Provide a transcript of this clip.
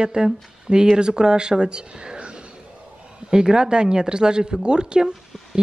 И разукрашивать. Игра, да, нет. Разложи фигурки.